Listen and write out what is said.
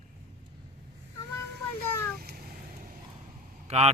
আমার মোবাইল দাও। কার?